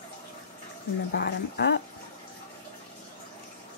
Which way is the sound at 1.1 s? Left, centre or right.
Left.